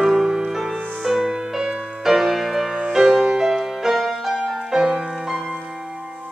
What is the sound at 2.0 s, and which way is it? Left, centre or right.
Music, centre.